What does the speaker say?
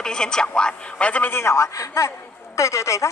边先讲完，我在这边先讲完。那对对对，那。